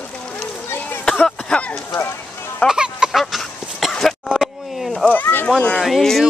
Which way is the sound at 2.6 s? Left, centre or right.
Centre.